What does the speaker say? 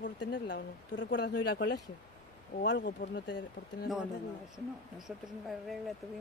Por tenerla o no? ¿Tú recuerdas no ir al colegio? ¿O algo por tener la regla? No, no, No, eso no. Nosotros la regla tuvimos.